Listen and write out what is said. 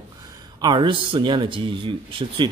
24年的机器局是最。